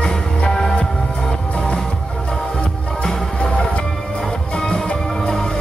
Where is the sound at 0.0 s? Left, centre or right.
Centre.